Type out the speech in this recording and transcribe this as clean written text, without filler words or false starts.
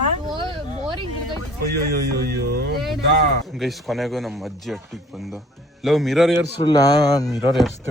Boring. ಅಯ್ಯೋ guys, ಕೊನೆಗೂ ನಮ್ಮ ಅಜ್ಜಿ ಹಟ್ಟಿಗೆ ಬಂದು. Love, mirror ಏರ್ಸ್ರಲ್ಲ, mirror ಏರ್ಸ್ತೆ.